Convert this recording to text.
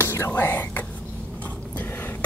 Cadillac.